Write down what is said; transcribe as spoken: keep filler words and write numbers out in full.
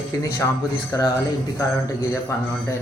Shampoo తీసుకురావాలి. ఇంటికాడ ఉంటే గిదే పనులు ఉంటాయి.